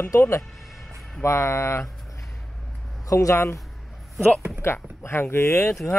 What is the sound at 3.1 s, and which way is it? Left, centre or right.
Speech, left.